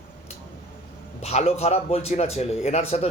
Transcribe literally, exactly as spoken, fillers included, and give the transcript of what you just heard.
ভালো খারাপ বলছি না ছেলে, এনার সাথে।